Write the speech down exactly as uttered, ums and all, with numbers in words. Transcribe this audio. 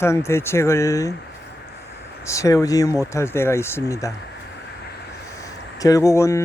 대책을 세우지 못할 때가 있습니다. 결국은.